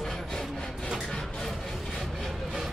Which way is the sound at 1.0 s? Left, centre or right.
Centre.